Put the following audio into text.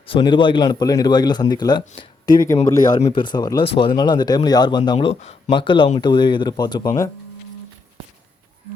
So நிர்வாகிகள் அனுப்பலை, நிர்வாகிகளை சந்திக்கலை, டிவிகே மெம்பரில் யாருமே பெருசாக வரல. ஸோ அதனால் அந்த டைமில் யார் வந்தாங்களோ மக்கள் அவங்ககிட்ட உதவி எதிர்பார்த்துருப்பாங்க.